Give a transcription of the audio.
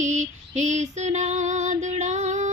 యేసునాథుడా.